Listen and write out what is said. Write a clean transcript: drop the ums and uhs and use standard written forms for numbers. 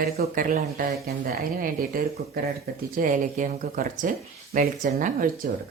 ഒരു കുക്കറിലാണ് കേട്ടോ വെക്കുന്നത്. അതിന് വേണ്ടിയിട്ട് ഒരു കുക്കർ അടുപ്പത്തിച്ച് അതിലേക്ക് നമുക്ക് കുറച്ച് വെളിച്ചെണ്ണ ഒഴിച്ചു കൊടുക്കാം.